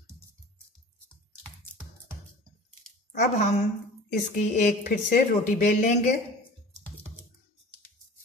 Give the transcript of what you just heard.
अब हम इसकी एक फिर से रोटी बेल लेंगे।